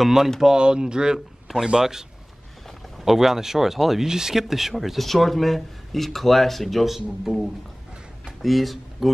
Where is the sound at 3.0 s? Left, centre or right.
Centre.